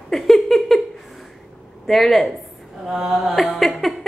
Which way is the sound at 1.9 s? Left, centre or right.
Centre.